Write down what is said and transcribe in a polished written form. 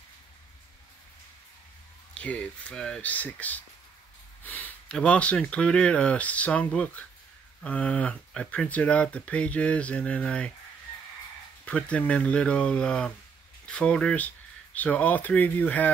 Okay, 5, 6. I've also included a songbook. I printed out the pages and then I put them in little folders. So all three of you have.